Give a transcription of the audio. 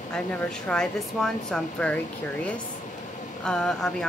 I've never tried this one, so I'm very curious. I'll be